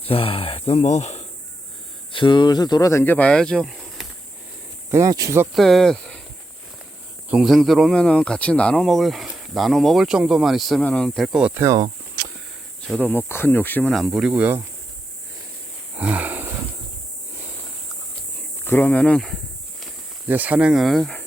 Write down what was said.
자, 또 뭐 슬슬 돌아다녀 봐야죠. 그냥 추석 때 동생들 오면은 같이 나눠 먹을 정도만 있으면은 될 것 같아요. 저도 뭐 큰 욕심은 안 부리고요. 그러면은 이제 산행을.